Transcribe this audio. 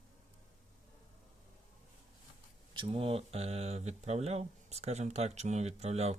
Чому відправляв, скажімо так, чому відправляв?